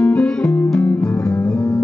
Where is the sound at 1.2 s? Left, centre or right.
Left.